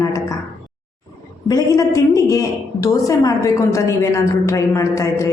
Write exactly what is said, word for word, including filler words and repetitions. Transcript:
ಕರ್ನಾಟಕ. ಬೆಳಗಿನ ತಿಂಡಿಗೆ ದೋಸೆ ಮಾಡಬೇಕು ಅಂತ ನೀವೇನಾದರೂ ಟ್ರೈ ಮಾಡ್ತಾ ಇದ್ರೆ.